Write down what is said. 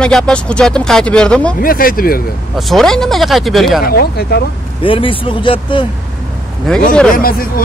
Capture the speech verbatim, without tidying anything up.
Gaplashib hujjatimni qaytib berdimmi? Nimaga qaytib berdi? So'rang nimaga qaytib berganimni. On qaytarib. Bermaysizmi hujjatni? Nimaga beraman? Bermasangiz.